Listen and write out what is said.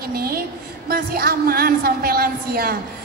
Ini masih aman sampai lansia.